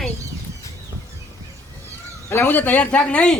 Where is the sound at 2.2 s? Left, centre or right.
Left; by 3.3 s centre.